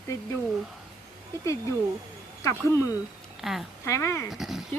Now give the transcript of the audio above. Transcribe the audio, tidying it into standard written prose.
ติดอยู่ ที่ติดอยู่กลับขึ้นมือ อ่ะ ใช่ไหม